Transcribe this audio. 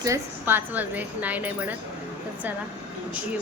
5 वाजले, नाही नाही म्हणत. तर चला.